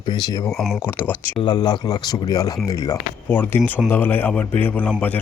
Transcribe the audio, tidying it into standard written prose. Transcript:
পেয়েছি এবং আমল করতে পারছি। আল্লাহ লাখ লাখ শুকরিয়া, আলহামদুলিল্লাহ। পরদিন সন্ধ্যাবেলায় আবার বেরিয়ে পড়লাম বাজার।